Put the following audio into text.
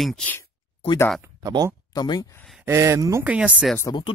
Cuidado, tá bom? Também, nunca em excesso, tá bom? Tudo.